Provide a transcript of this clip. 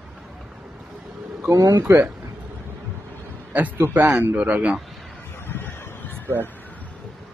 Comunque è stupendo, raga. Aspetta.